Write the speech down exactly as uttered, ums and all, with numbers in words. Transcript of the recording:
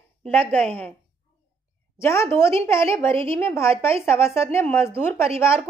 लग गए हैं। जहां दो दिन पहले बरेली में भाजपाई सभासद ने मजदूर परिवार को।